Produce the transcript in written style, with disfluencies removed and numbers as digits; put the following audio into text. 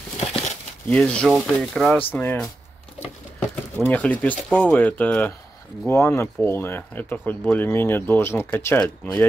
Есть желтые и красные. У них лепестковые, это гуана полная. Это хоть более-менее должен качать. Но я